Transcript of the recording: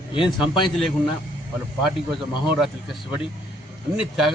ఏం సంపాదించలేకున్నా వాళ్ళు పార్టీ కోసం మహోరాత్రులు కష్టపడి అన్ని త్యాగ.